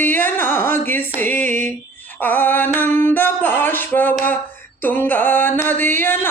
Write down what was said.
ನದಿಯನಾಗಿಸಿ, ಆನಂದ ಬಾಷ್ಪವ ತುಂಗಾ ನದಿಯ.